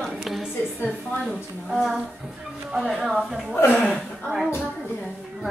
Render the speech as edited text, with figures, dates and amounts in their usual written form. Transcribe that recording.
It's the final tonight. I don't know, I've never watched it. Oh, haven't you?